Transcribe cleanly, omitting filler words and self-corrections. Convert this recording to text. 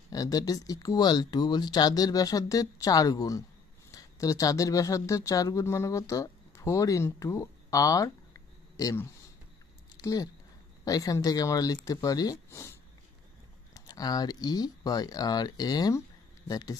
That is equal to বলছে চাঁদের ব্যাসার্ধের 4 গুণ। তাহলে চাঁদের ব্যাসার্ধের 4 গুণ মানে কত? 4 into RM। Clear? এখান থেকে আমরা লিখতে পারি RE by RM, that is.